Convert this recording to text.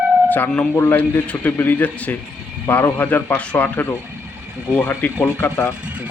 4 নম্বর line দিয়ে ছুটে বেরিয়ে যাচ্ছে 12518 গুয়াহাটি কলকাতা।